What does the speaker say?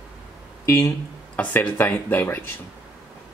in a certain direction.